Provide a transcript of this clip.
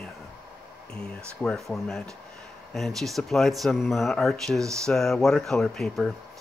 a square format. And she supplied some Arches watercolor paper.